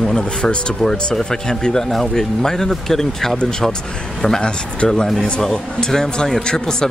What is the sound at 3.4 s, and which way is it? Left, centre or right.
Speech, centre.